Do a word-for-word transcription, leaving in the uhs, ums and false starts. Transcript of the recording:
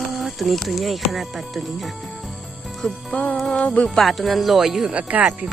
ตัวนี้ตัวใหญ่ขนาดปลาตัวนี้นะ คือป้อบือปลาตัวนั้นลอยอยู่ถึงอากาศพี่.